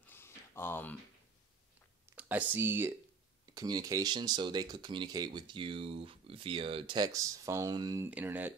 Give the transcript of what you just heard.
I see communication, so they could communicate with you via text, phone, internet.